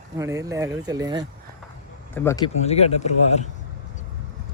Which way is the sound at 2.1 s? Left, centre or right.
Centre.